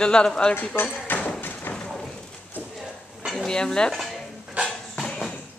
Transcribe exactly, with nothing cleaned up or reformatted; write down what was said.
A lot of other people in the M Lab.